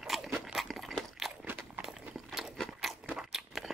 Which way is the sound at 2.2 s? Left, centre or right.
Centre.